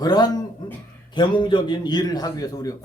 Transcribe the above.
그러한 계몽적인 일을 하기 위해서 우리가.